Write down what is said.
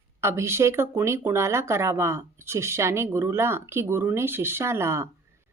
अभिषेक कुणी कुणाला करावा? शिष्याने गुरुला की गुरुने शिष्याला?